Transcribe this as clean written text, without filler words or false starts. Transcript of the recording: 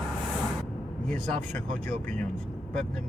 Nie zawsze chodzi o pieniądze. W pewnym